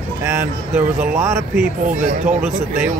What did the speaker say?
And there was a lot of people that told us that they